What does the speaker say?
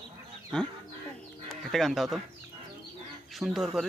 হ্যাঁ, একটা গান গাও তো সুন্দর করে।